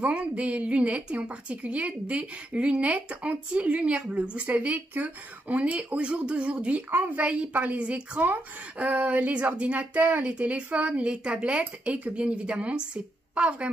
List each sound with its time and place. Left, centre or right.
0.0 s a woman's voice: right